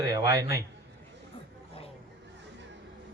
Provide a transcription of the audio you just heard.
રહેવાય નહીં.